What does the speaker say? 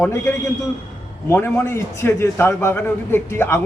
অনেকেরই কিন্তু মনে মনে ইচ্ছে যে তার বাগানেও কিন্তু একটি আগুন।